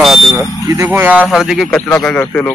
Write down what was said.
ये देखो यार हर जगह कचरा कर रखते लोग।